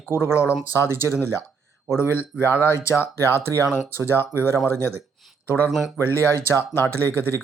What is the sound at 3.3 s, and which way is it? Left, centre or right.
Speech, right.